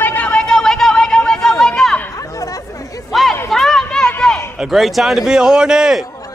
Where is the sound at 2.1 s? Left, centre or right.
Left.